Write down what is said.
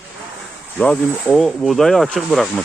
Zaten o buğdayı açık bırakmış.